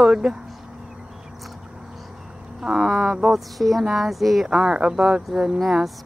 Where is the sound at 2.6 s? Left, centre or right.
Centre.